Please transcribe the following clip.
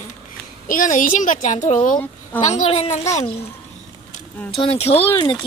이거는 의심받지 않도록 딴 걸 했는데 저는 겨울 느낌.